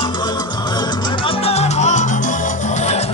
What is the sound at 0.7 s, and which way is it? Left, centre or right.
Salsa music, centre.